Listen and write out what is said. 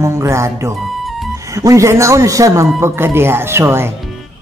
Mong grado. Unsa na unsa man pagkadiha, soy.